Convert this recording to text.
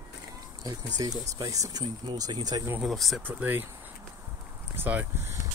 As you can see, you've got space between them all, so you can take them all off separately. So.